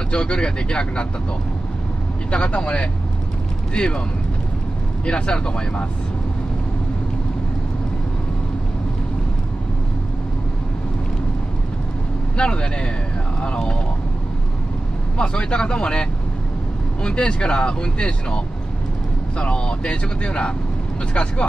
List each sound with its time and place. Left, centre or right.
0.1 s speech: left
2.3 s speech: left
5.0 s speech: left
12.4 s speech: left
15.1 s speech: left